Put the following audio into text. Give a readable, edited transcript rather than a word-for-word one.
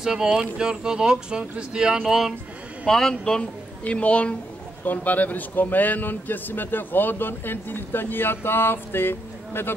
Σεβών και Ορθοδόξων Χριστιανών, πάντων ημών των παρευρισκομένων και συμμετεχόντων εν τη λιτανία ταύτη, μετά.